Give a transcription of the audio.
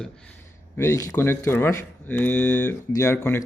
Ve iki konektör var. Diğer konektör.